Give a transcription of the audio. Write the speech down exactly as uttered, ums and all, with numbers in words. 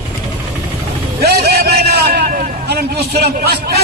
ఏదేమైనా మనం చూస్తున్నాం. ఫస్ట్.